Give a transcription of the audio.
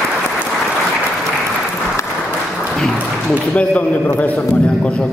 Mulțumesc, domnule profesor Marian Cojoc.